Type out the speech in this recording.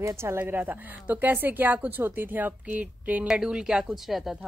भी अच्छा लग रहा था। तो कैसे क्या कुछ होती थी आपकी ट्रेनिंग, शेड्यूल क्या कुछ रहता था?